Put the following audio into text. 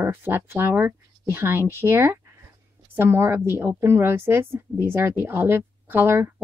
Flat flower behind here. Some more of the open roses. These are the olive color.